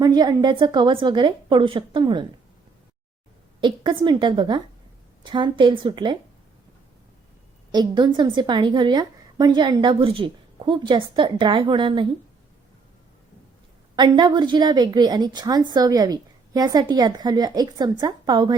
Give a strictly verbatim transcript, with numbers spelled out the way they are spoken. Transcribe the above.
म्हणजे अंड्याचं कवच वगैरे पडू शकतं म्हणून. एकच मिनिटात बघा छान तेल सुटलंय. एक दोन चमचे पाणी घालूया, म्हणजे अंडा भुर्जी खूप जास्त ड्राय होणार नाही. अंडा भुर्जीला वेगळी आणि छान चव यावी यासाठी यात घालूया एक चमचा पावभाजी.